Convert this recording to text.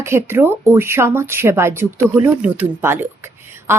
ক্ষেত্র ও সমাজ সেবায় যুক্ত হল নতুন পালক।